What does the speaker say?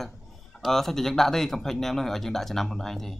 អឺសាច់តែយើងដាក់ទេ campaign name នោះឲ្យយើងដាក់ចំណាំខ្លួនឯងទេ។